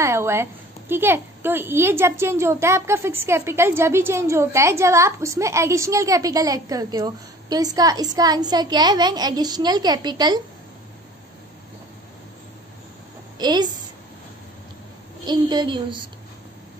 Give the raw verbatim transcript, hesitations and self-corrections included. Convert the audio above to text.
आया हुआ है, ठीक है। तो ये जब चेंज होता है आपका फिक्स कैपिटल जब ही चेंज होता है जब आप उसमें additional capital add करते हो। तो इसका इसका आंसर क्या है, when additional capital is introduced.